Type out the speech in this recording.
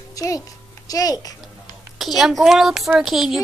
Jake. Jake. Okay, I'm going to look for a cave. You